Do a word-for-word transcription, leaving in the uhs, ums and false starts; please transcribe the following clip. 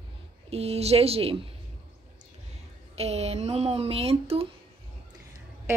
E G G. É, no momento,